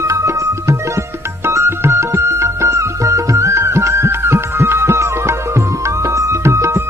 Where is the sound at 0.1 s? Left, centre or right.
Right.